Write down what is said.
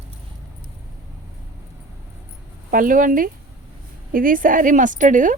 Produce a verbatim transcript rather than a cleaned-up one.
పళ్ళు అండి. ఇది శారీ మస్టర్డ్.